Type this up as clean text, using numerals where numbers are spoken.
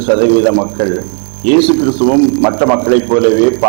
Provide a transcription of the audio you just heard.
சதவீத மக்கள் இயேசு கிறிஸ்துவும் மற்ற மக்களைப் போலவே.